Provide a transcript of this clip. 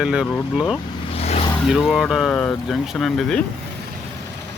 వెళ్ళే రోడ్లో ఇరువాడ జంక్షన్ అండి ఇది.